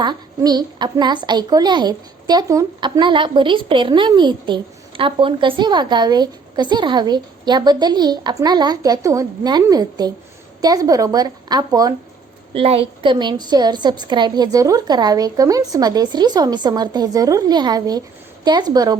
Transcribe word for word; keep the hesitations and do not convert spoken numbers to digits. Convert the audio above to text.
मी आपणास ऐकवले आहेत. त्यातून आपणाला बरीच प्रेरणा मिळते. आपण कसे वागावे, कसे राहावे याबद्दलही आपणाला त्यातून ज्ञान मिळते. त्याचबरोबर आपण like, comment, share, subscribe हे जरूर करावे. कमेंट्समध्ये श्री स्वामी समर्थ हे जरूर लिहावे. त्याचबरोबर.